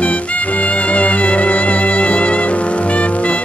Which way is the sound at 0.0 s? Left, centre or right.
Left.